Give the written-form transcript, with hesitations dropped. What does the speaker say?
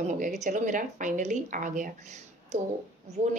हो गया कि चलो मेरा फाइनली आ गया। तो वो।